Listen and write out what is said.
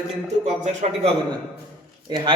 কিন্তু কবজা সঠিক হবে না। এই।